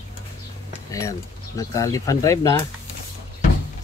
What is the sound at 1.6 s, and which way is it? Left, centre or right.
Speech, centre.